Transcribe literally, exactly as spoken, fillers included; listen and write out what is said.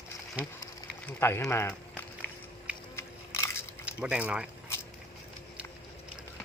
มันไต่ขึ้นมา มดแดงน้อย